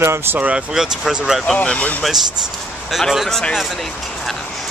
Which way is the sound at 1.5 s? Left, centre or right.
Left.